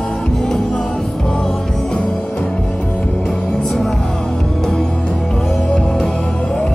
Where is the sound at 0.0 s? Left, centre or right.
Centre.